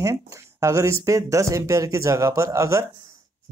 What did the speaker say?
हैं। अगर इस पे 10 एम्पियर की जगह पर अगर